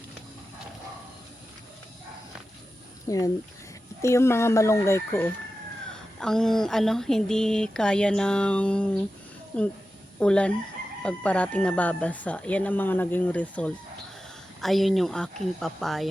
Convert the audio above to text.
Yan. Ito yung mga malunggay ko, oh. Ang ano, hindi kaya ng ulan pag parating nababasa. Yan ang mga naging result. Ayun yung aking papaya.